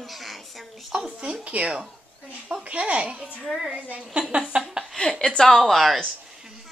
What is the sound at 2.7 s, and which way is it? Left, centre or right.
Speech, right.